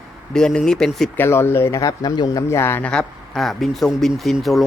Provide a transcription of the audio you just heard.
เดือนหนึ่งนี่เป็น 10 แกลลอนเลยนะครับ น้ำยงน้ำยานะครับบินทรงบินซินโซล